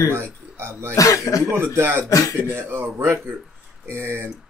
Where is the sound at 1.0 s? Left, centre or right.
Left.